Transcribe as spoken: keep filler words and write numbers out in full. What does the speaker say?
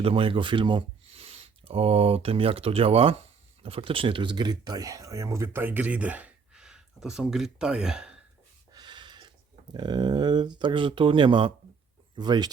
Do mojego filmu o tym, jak to działa. No faktycznie to jest grid tie, a ja mówię tie gridy. A to są grid tie. Eee, także tu nie ma wejścia.